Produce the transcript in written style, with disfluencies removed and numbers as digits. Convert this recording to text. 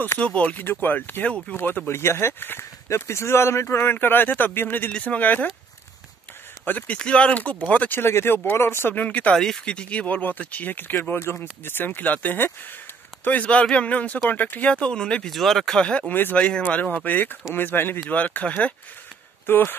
उस बॉल की जो क्वालिटी है वो भी बहुत बढ़िया है। जब पिछली बार हमने टूर्नामेंट कराए थे तब भी हमने दिल्ली से मंगाए थे, और जब पिछली बार हमको बहुत अच्छे लगे थे वो बॉल और सबने उनकी तारीफ़ की थी कि बॉल बहुत अच्छी है, क्रिकेट बॉल जो हम जिससे हम खिलाते हैं। तो इस बार भी हमने उनसे कांटेक्ट किया तो उन्होंने भिजवा रखा है। उमेश भाई है हमारे वहाँ पे एक, उमेश भाई ने भिजवा रखा है। तो